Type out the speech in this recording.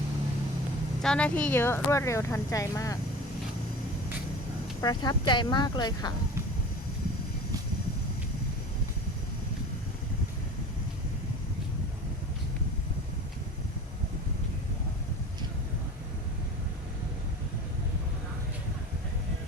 เจ้าหน้าที่เยอะรวดเร็วทันใจมาก ประทับใจมากเลยค่ะ